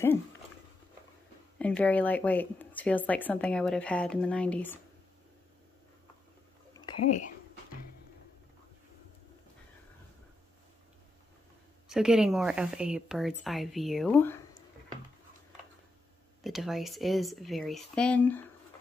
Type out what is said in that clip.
Thin and very lightweight. This feels like something I would have had in the 90s. Okay. So getting more of a bird's eye view. The device is very thin.